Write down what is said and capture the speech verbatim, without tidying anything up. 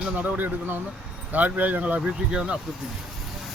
നടപടി എടുക്കണമെന്ന് താഴ്മയായി ഞങ്ങൾ അപേക്ഷിക്കുകയാണ്, അഭ്യർത്ഥിക്കുക.